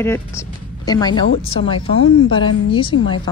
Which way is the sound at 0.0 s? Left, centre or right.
Centre.